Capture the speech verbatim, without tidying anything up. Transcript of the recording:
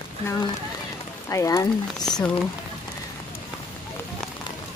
Ng, ayan, so.